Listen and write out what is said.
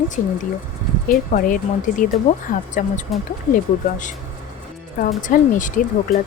চিনি দিও। এরপরে এর মধ্যে দিয়ে দেবো হাফ চামচ মতো লেবুর রস। টক ঝাল মিষ্টি ধোকলা।